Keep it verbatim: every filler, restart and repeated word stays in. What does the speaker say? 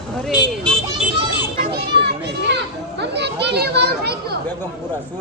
Begampura.